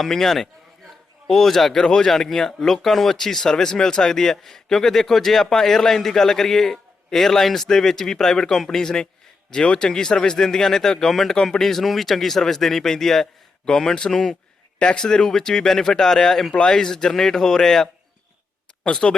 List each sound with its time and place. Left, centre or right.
0.0 s a man's voice: centre
18.9 s speech: centre